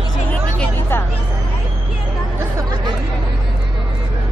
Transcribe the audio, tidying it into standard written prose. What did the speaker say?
Es muy pequeñita. Esto pequeñita.